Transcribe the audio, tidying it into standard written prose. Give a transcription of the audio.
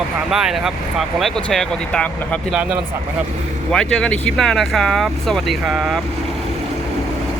อบถามได้นะครับ ฝากกดไลค์กดแชร์กดติดตามนะครับ ที่ร้านนรันศักดิ์นะครับ ไว้เจอกันอีกคลิปหน้านะครับ สวัสดีครับ